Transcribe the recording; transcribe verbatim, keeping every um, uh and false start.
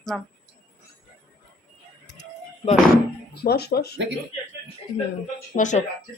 না, বস বস বস, হুম, বসো।